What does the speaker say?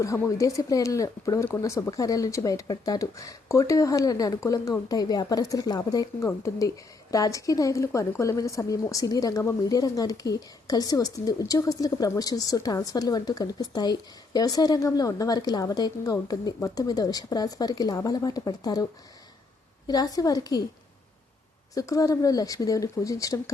గృహము, విదేశీ ప్రయాణాలు ఇప్పటివరకు ఉన్న శుభకార్యాల నుంచి బయటపడతారు. కోర్టు వ్యవహారాలన్నీ అనుకూలంగా ఉంటాయి. వ్యాపారస్తులకు లాభదాయకంగా ఉంటుంది. రాజకీయ నాయకులకు అనుకూలమైన సమయము. సినీ రంగము, మీడియా రంగానికి కలిసి వస్తుంది. ఉద్యోగస్తులకు ప్రమోషన్స్, ట్రాన్స్ఫర్లు అంటూ కనిపిస్తాయి. వ్యవసాయ రంగంలో ఉన్నవారికి లాభదాయకంగా ఉంటుంది. మొత్తం మీద వృషభ రాశి వారికి లాభాల బాట పడతారు. ఈ రాశి వారికి శుక్రవారంలో లక్ష్మీదేవిని పూజించడం.